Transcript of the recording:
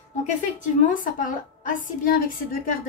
Donc effectivement, ça parle assez bien avec ces deux cartes.